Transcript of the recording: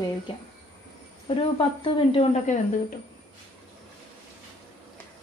വേവിക്കാം. ഒരു 10 മിനിറ്റ് കൊണ്ടൊക്കെ വെന്ത് കിട്ടും.